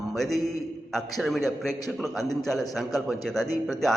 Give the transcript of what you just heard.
అది అక్షర మీడియా ప్రేక్షకులకు అందించాలనే సంకల్పం చేత అది ప్రతి.